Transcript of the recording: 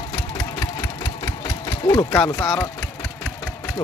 អូ នោះផ្កានោះស្អាត។